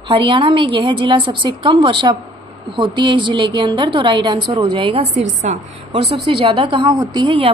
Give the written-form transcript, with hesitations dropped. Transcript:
हरियाणा में यह जिला सबसे कम वर्षा होती है इस जिले के अंदर, तो राइट आंसर हो जाएगा सिरसा। और सबसे ज्यादा कहाँ होती है, ये।